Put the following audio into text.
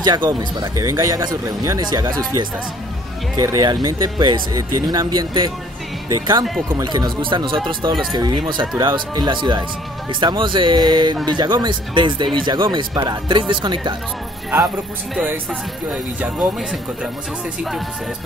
Villagómez, para que venga y haga sus reuniones y haga sus fiestas, que realmente pues tiene un ambiente de campo como el que nos gusta a nosotros todos los que vivimos saturados en las ciudades. Estamos en Villagómez, desde Villagómez para Tres Desconectados. A propósito de este sitio de Villagómez, encontramos este sitio que ustedes